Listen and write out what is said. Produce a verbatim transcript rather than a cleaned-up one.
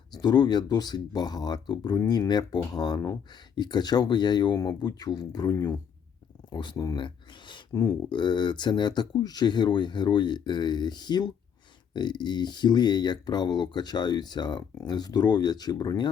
Здоров'я досить багато, броні непогано. І качав би я його, мабуть, в броню основне. Ну, е, це не атакуючий герой, герой е, хіл. І хіли, як правило, качаються здоров'я чи броня.